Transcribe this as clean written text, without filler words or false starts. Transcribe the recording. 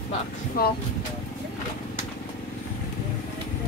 Box. Call.